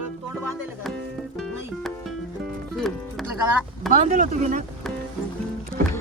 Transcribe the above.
तोंड बांधेल का नाही? सुटलं का? बांधलं तुम्ही ना.